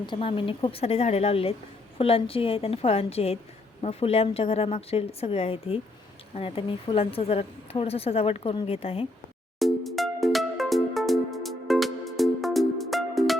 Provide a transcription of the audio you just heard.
आमच्या मामींनी खूप सारे झाडे लावलेले आहेत, फुलांची आहेत आणि फळांची आहेत. मग फुले आमच्या घरामागचे सगळे आहेत ही. आणि आता मी फुलांचं जरा थोडंसं सजावट करून घेत आहे.